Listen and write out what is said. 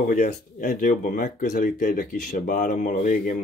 Hogy ezt egyre jobban megközelíti, egyre kisebb árammal, a végén.